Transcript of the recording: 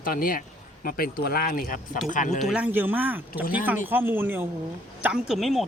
ตอนเนี้ยมาเป็นตัวล่างนี่ครับสำคัญเลย ตัวล่างเยอะมาก ตัวล่าง จากที่ฟัง นี่ ข้อมูลเนี่ยโอ้โหจำเกือบไม่หมด